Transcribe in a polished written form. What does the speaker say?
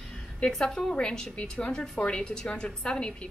The acceptable range should be 240 to 270